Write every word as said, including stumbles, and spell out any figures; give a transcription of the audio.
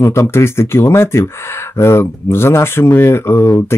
Там триста кілометрів. За нашими